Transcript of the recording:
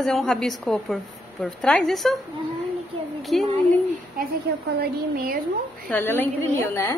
Fazer um rabisco por trás, isso? Aham, aqui é Que lindo. Essa aqui eu colori mesmo. Olha, ela imprimiu, né?